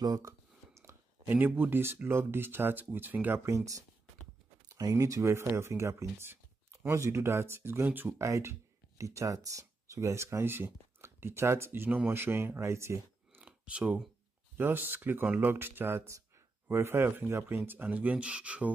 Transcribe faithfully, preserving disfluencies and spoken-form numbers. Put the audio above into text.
Lock, enable this lock this chat with fingerprints, and you need to verify your fingerprints. Once you do that, it's going to hide the chat. So guys, can you see the chat is no more showing right here? So just click on locked chat, verify your fingerprint, and it's going to show.